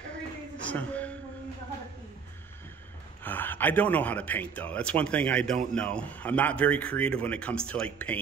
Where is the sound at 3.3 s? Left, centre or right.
Centre.